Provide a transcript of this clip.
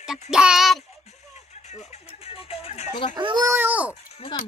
먹어. 안 보여요. 뭐가 안